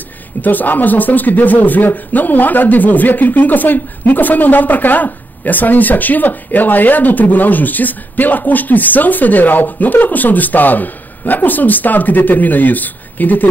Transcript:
Então, mas nós temos que devolver. Não, não há de devolver aquilo que nunca foi mandado para cá. Essa iniciativa, ela é do Tribunal de Justiça pela Constituição Federal, não pela Constituição do Estado. Não é a Constituição do Estado que determina isso. Quem determina